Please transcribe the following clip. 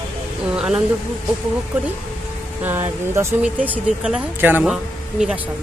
আনন্দ উপভোগ করি। আর দশমীতে সিঁদুর খেলা হয়। क्या नाम? মীরা শর্মা।